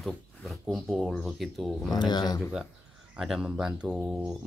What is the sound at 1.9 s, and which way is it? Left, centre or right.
Speech, left.